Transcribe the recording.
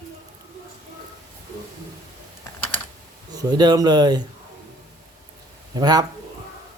สวยเดิมเลย เห็นไหมครับ